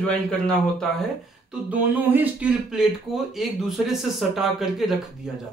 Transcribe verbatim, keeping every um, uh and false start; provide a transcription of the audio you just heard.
Join करना होता है तो दोनों ही स्टील प्लेट को एक दूसरे से सटा करके रख दिया जाता है।